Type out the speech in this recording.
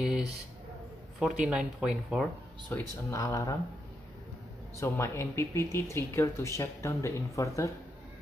Is 49.4, so it's an alarm. So my MPPT trigger to shut down the inverter.